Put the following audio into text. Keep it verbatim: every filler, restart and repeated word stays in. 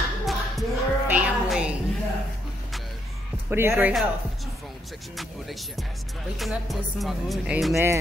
Family. What are you grateful? Health. Waking up this morning. Amen.